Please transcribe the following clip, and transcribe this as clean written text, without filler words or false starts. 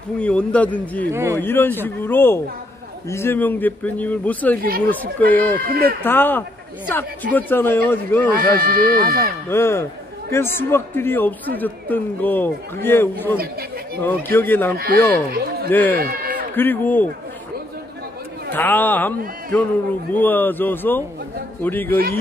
풍이 온다든지 뭐 이런 그렇죠. 식으로 이재명 대표님을 못 살게 물었을 거예요. 근데 다 싹 죽었잖아요, 지금 사실은. 맞아요. 네. 그래서 수박들이 없어졌던 거 그게 우선 기억에 남고요. 네. 그리고 다 한편으로 모아져서 우리 그.